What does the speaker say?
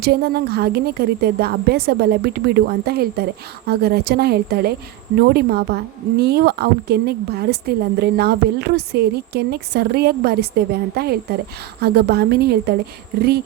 ಮುಂಚೆಯಿಂದ ನಂಗೆ ಹಾಗೆಯೇ ಕರಿತಾ ಇದ್ದ, ಅಭ್ಯಾಸ ಬಲ ಬಿಟ್ಬಿಡು ಅಂತ ಹೇಳ್ತಾರೆ. ಆಗ ರಚನಾ ಹೇಳ್ತಾಳೆ, ನೋಡಿ ಮಾವ, ನೀವು ಅವ್ನ ಕೆನ್ನೆಗೆ ಬಾರಿಸ್ಲಿಲ್ಲ ಅಂದರೆ ನಾವೆಲ್ಲರೂ ಸೇರಿ ಕೆನ್ನೆಗೆ ಸರಿಯಾಗಿ ಬಾರಿಸ್ತೇವೆ ಅಂತ ಹೇಳ್ತಾರೆ. ಆಗ ಭಾಮಿನಿ ಹೇಳ್ತಾಳೆ, ರೀ.